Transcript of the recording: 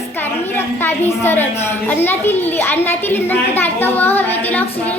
नमस्कार, मी रक्ताभिसरण. अन्नातील इंधन पदार्थ व हवेतील ऑक्सिजन.